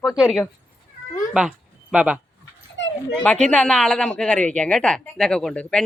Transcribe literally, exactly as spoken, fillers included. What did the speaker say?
പൊക്കിയായിരിക്കോ. ബാ ബാ ബാ, ബാക്കി നാ- നാളെ നമുക്ക് കറി വയ്ക്കാം കേട്ടാ. ഇതൊക്കെ കൊണ്ട്.